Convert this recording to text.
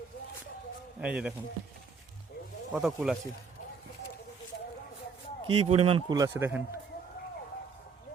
এই যে দেখুন কত কুল আছে, কি পরিমাণ কুল আছে দেখেন।